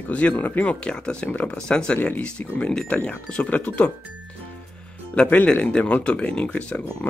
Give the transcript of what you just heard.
Così ad una prima occhiata sembra abbastanza realistico, ben dettagliato, soprattutto la pelle rende molto bene in questa gomma.